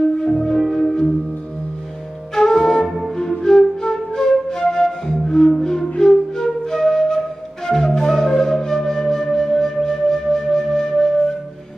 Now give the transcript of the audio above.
(no speech)